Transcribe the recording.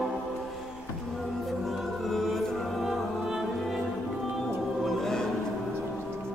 Down from the dying moon and